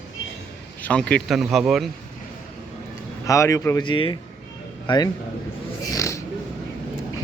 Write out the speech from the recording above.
Sankirtan Bhavan. How are you, Prabhuji? Fine.